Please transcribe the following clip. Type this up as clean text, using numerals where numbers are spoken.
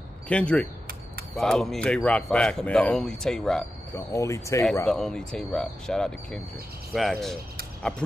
Kendrick, follow me. Tay Roc back, man. The only Tay Roc. The only Tay Roc. The only Tay Roc. Shout out to Kendrick. Facts. Yeah. I